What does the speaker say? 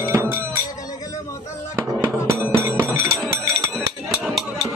గలగల మోతల్ల.